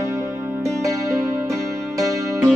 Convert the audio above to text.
(no speech)